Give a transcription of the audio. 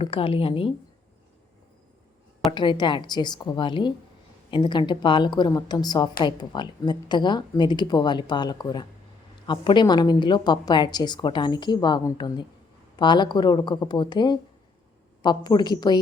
ఉడకాలి అని వాటర్ అయితే యాడ్ చేసుకోవాలి. ఎందుకంటే పాలకూర మొత్తం సాఫ్ట్ అయిపోవాలి, మెత్తగా మెదిగిపోవాలి పాలకూర. అప్పుడే మనం ఇందులో పప్పు యాడ్ చేసుకోవటానికి బాగుంటుంది. పాలకూర ఉడకకపోతే పప్పు ఉడికిపోయి.